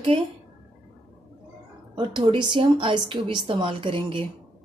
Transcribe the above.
और थोड़ी सी हम आइस क्यूब इस्तेमाल करेंगे।